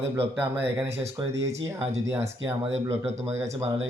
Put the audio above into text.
ব্লগটা আমরা এখানে শেষ করে দিয়েছি। আর যদি আজকে আমাদের ব্লগটা তোমাদের কাছে ভালো লাগে।